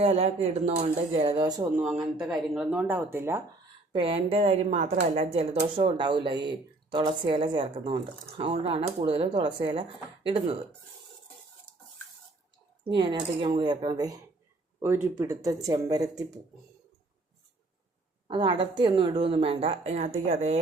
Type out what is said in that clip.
ഇലയൊക്കെ ഇടുന്നതുകൊണ്ട് ജലദോഷമൊന്നും അങ്ങനത്തെ കാര്യങ്ങളൊന്നും ഉണ്ടാവത്തില്ല. പേന്റെ കാര്യം മാത്രമല്ല, ജലദോഷവും ഉണ്ടാവില്ല ഈ തുളസി ഇല ചേർക്കുന്നതുകൊണ്ട്. അതുകൊണ്ടാണ് കൂടുതലും തുളസി ഇല ഇടുന്നത്. ഇനി അതിനകത്തേക്ക് നമുക്ക് ചേർക്കണത് ഒരു പിടുത്തം ചെമ്പരത്തിപ്പൂ. അത് അടർത്തിയൊന്നും ഇടുകയൊന്നും വേണ്ട, അതിനകത്തേക്ക് അതേ.